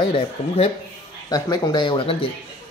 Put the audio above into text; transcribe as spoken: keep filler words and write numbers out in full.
Đẹp khủng khiếp. Đây mấy con đeo nè các anh chị.